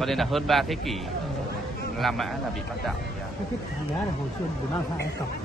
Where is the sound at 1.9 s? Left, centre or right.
Centre.